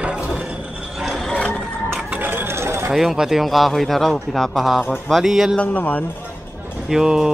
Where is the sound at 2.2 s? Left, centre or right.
Right.